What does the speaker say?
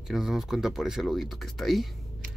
Que nos damos cuenta por ese loguito que está ahí.